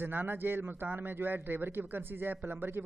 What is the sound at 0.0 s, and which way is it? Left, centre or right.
A man's voice, right.